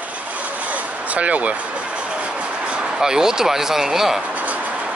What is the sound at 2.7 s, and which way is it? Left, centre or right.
Speech, right.